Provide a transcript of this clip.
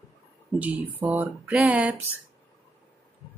G for grapes.